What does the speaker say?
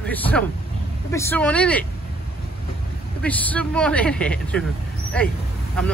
There'll be someone in it. There'll be someone in it. Hey, I'm not.